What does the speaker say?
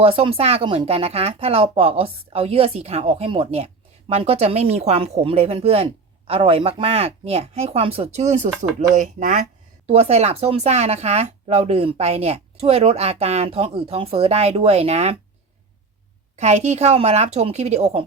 ตัวส้มซ่าก็เหมือนกันนะคะ ถ้าเราปอกเอาเยื่อสีขาวออกให้หมดเนี่ย มันก็จะไม่มีความขมเลยเพื่อนๆ อร่อยมากๆ เนี่ยให้ความสดชื่นสุดๆเลยนะ ตัวไซรัปส้มซ่านะคะ เราดื่มไปเนี่ยช่วยลดอาการท้องอืดท้องเฟ้อได้ด้วยนะ ใครที่เข้ามารับชมคลิปวิดีโอของ